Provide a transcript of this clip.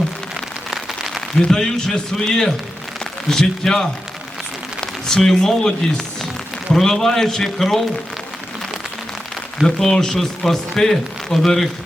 Віддаючи своє життя, свою молодість, проливаючи кров для того, щоб спасти, оберегти.